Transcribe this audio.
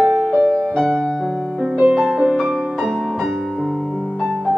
(no speech)